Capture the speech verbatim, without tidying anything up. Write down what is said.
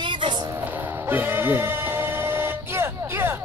Yeah, yeah. Yeah, yeah.